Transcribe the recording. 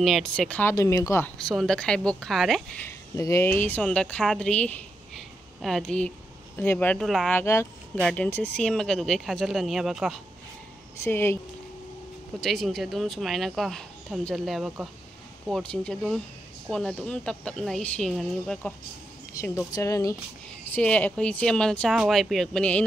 ꯅꯦꯠꯁꯦ ꯈꯥꯗꯣꯏꯃꯤꯀꯣ꯫ ꯁꯣꯝꯗ ꯈꯥꯏꯕꯣꯛ ꯈꯥꯔꯦ, ꯑꯗꯨꯒ ꯑꯩ ꯁꯣꯝꯗ ꯈꯥꯗ꯭ꯔꯤ꯫ ꯍꯥꯏꯗꯤ ꯂꯦꯕꯔꯗꯣ ꯂꯥꯛꯑꯒ ꯒꯥꯔꯗꯦꯟꯁꯦ ꯁꯦꯝꯃꯒ ꯑꯗꯨꯒ ꯈꯥꯖꯤꯜꯂꯅꯦꯕꯀꯣ꯫ ꯁꯦ ꯄꯣꯠ ꯆꯩꯁꯤꯡꯁꯦ ꯑꯗꯨꯝ ꯁꯨꯃꯥꯏꯅꯀꯣ ꯊꯝꯖꯤꯜꯂꯦꯕꯀꯣ꯫ ꯄꯣꯠꯁꯤꯡꯁꯦ ꯑꯗꯨꯝ ꯀꯣꯟꯅ ꯑꯗꯨꯝ ꯇꯞ ꯇꯞꯅ ꯑꯩ ꯁꯦꯡꯉꯅꯤꯕꯀꯣ, ꯁꯦꯡꯗꯣꯛꯆꯔꯅꯤ꯫ ꯁꯦ ꯑꯩꯈꯣꯏ ꯏꯆꯦ ꯑꯃꯅ ꯆꯥ ꯍꯋꯥꯏ ꯄꯤꯔꯛꯄꯅꯦ ꯑꯩꯅ꯫